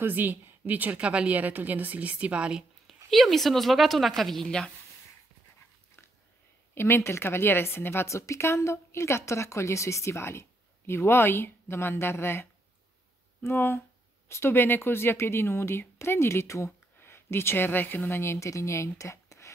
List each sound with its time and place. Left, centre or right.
0.0 s a woman's voice: right
3.1 s a woman's voice: centre
6.7 s a woman's voice: left